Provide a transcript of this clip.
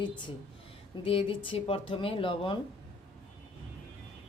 দিয়ে দিচ্ছি প্রথমে লবণ।